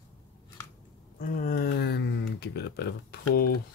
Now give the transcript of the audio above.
And give it a bit of a pull.